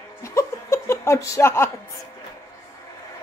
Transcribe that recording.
I'm shocked.